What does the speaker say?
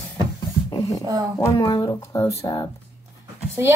So, one more little close-up. So yeah.